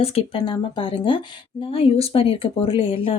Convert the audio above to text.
Skip பண்ணாமல் பாருங்கள். நான் யூஸ் பண்ணியிருக்க பொருள் எல்லாமே.